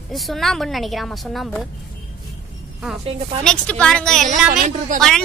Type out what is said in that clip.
இது சுண்ணாம்புன்னு நினைக்கிறேன். ஆமா, சுண்ணாம்பு. நெக்ஸ்ட் பாருங்க, எல்லாமே 12.